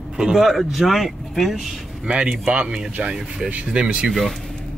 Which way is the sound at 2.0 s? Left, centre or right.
Centre.